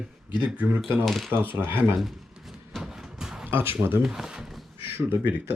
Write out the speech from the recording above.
Gidip gümrükten aldıktan sonra hemen açmadım. Şurada birlikte.